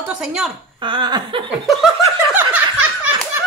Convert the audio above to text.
Otro señor. Ah.